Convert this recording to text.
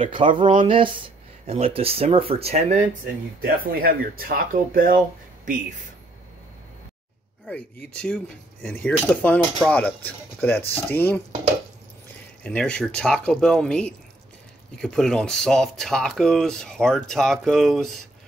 A cover on this and let this simmer for 10 minutes, and you definitely have your Taco Bell beef. All right, YouTube, and here's the final product. Look at that steam. And there's your Taco Bell meat. You could put it on soft tacos, hard tacos.